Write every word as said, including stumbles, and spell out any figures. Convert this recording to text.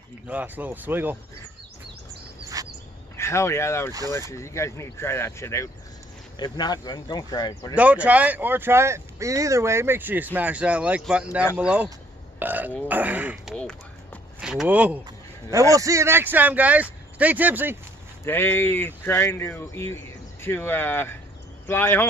Last little swiggle. Hell yeah, that was delicious. You guys need to try that shit out. If not, then don't try it. But don't try it or try it. Either way, make sure you smash that like button down yep. below. Whoa, whoa, whoa. Whoa. And we'll see you next time, guys. Stay tipsy. Stay trying to eat, to uh, fly home.